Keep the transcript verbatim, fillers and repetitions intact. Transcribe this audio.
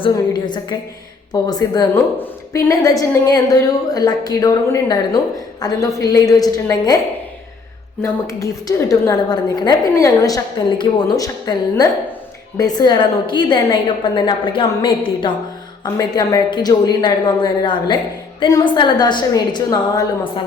വീഡിയോസൊക്കെ പോസ് ചെയ്ത് തന്നു. പിന്നെ എന്താ വെച്ചിട്ടുണ്ടെങ്കിൽ എന്തോ ഒരു ലക്കി ഡോറും കൂടി ഉണ്ടായിരുന്നു. അതെന്തോ ഫില്ല് ചെയ്ത് വെച്ചിട്ടുണ്ടെങ്കിൽ നമുക്ക് ഗിഫ്റ്റ് കിട്ടും എന്നാണ് പറഞ്ഞേക്കണേ. പിന്നെ ഞങ്ങൾ ശക്തനിലേക്ക് പോന്നു. ശക്തനിൽ നിന്ന് ബസ് കയറാൻ നോക്കി. Then അതിനൊപ്പം തന്നെ അപ്പോഴേക്കും അമ്മ എത്തി കേട്ടോ. അമ്മ എത്തി. അമ്മയ്ക്ക് ജോലി ഉണ്ടായിരുന്നു അന്ന് തന്നെ രാവിലെ. Then masala dosa മേടിച്ചു, നാല് മസാല.